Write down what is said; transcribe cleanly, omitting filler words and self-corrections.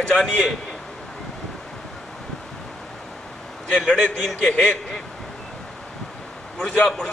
पहचानिए जे लड़े दीन के हेत, पुर्जा।